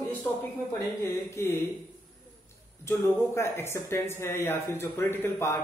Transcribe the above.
इस टॉपिक में पढ़ेंगे कि जो लोगों का एक्सेप्टेंस है या फिर जो पॉलिटिकल पार्टी।